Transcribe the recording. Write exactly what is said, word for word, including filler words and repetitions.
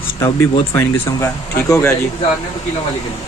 Stuff भी बहुत fine किस्म का है। ठीक हो गया जी। बाजार में वकीलों वाली गली।